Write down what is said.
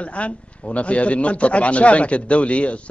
الآن هنا في هذه النقطة طبعا البنك الدولي.